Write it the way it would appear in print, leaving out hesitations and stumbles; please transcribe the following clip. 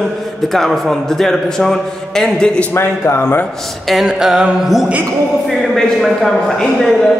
De kamer van de derde persoon. En dit is mijn kamer. En hoe ik ongeveer een beetje mijn kamer ga indelen.